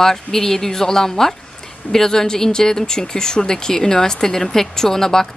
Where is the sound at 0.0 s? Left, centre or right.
Centre.